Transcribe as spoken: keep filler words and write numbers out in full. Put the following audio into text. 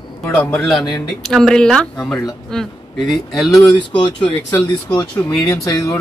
కూడా umbrella అనేయండి. Umbrella. Umbrella ఇది L తీసుకోవచ్చు, ఎక్సెల్ తీసుకోవచ్చు, మీడియం సైజ్ కూడా.